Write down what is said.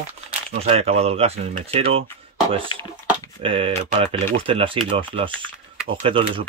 No se haya acabado el gas en el mechero, pues para que le gusten así los objetos de